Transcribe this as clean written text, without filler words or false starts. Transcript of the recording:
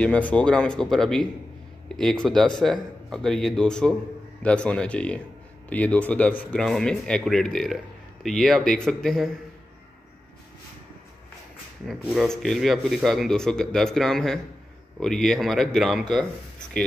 ये मैं 100 ग्राम इसके ऊपर अभी 110 है, अगर ये 210 होना चाहिए तो ये 210 ग्राम हमें एक्यूरेट दे रहा है। तो ये आप देख सकते हैं, मैं पूरा स्केल भी आपको दिखा दूँ, 210 ग्राम है और ये हमारा ग्राम का स्केल।